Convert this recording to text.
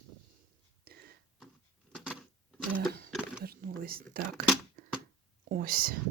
Повернулись так. Ось.